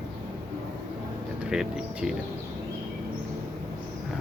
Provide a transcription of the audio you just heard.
จะ test อีกทีหนึ่ง